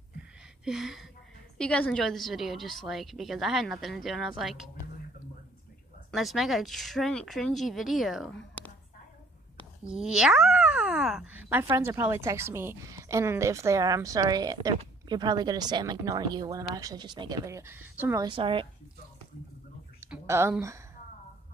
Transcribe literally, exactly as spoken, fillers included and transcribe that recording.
If you guys enjoyed this video, just like, because I had nothing to do and I was like, let's make a cringy video. Yeah! My friends are probably texting me, and if they are, I'm sorry. They're, you're probably gonna say I'm ignoring you when I'm actually just making a video. So I'm really sorry. Um.